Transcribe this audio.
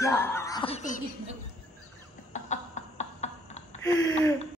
यार।